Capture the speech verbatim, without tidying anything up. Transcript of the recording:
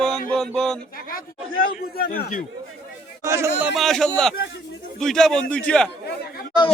বন বন বন, thank you. মাশাল্লাহ মাশাল্লাহ, দুইটা বোন, দুইটা।